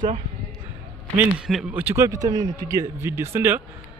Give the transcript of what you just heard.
Mimi uchukue picha, mimi nipige video, si ndio?